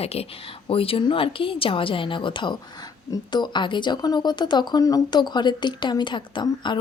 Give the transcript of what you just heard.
থাকে, ওই জন্য আর কি যাওয়া যায় না কোথাও। তো আগে যখন ও করতো তখন তো ঘরের দিকটা আমি থাকতাম, আর।